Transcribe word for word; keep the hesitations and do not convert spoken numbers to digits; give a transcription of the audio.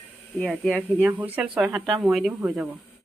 এয়া এতিয়া এইখিনি হুইচেল ছয় সাতটা মৰাই দিম, হৈ যাব।